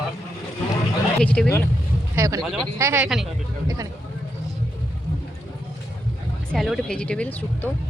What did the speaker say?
Vegetable, হ্যাঁ ওখানে, হ্যাঁ হ্যাঁ এখানে, এখানে স্যালাড, ভেজিটেবল, শুক্তো।